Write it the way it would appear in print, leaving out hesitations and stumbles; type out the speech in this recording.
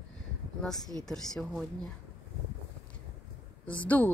У нас вітер сьогодні. Здуло.